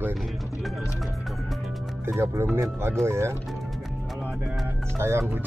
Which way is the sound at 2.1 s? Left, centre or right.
Right.